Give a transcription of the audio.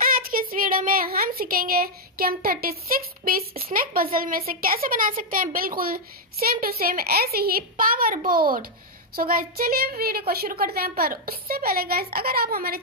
आज के इस वीडियो में हम सीखेंगे कि हम 36 piece snake puzzle में से कैसे बना सकते हैं बिल्कुल same to same ऐसे ही power board. So guys चलिए वीडियो को शुरू करते हैं, पर उससे पहले गाइस अगर आप हमारे